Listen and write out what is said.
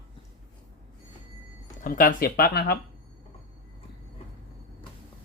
ทำการเสียบปลั๊กนะครับ